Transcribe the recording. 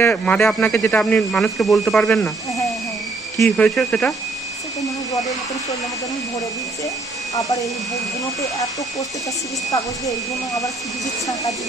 মারে আপনাকে, যেটা আপনি মানুষকে বলতে পারবেন না? হ্যাঁ হ্যাঁ। কি হয়েছে সেটা? সেটা মানে রডের মতন শরীরের মতন ভরে দিয়েছে। আবার এই বুকগুলোতে এত কষ্ট, সিরিজ কাগজ দিয়ে এইগুলো আবার সিরিজের ছাঁকা দিয়ে।